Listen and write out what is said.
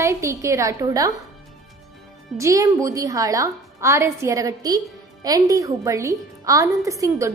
TK Rathod, GM Budihal, RS Yaragatti, ND Hubballi, Anand Singh.